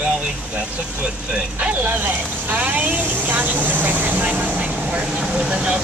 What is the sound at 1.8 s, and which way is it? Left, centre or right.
Speech, right.